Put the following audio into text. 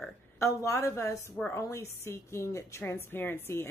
A lot of us were only seeking transparency.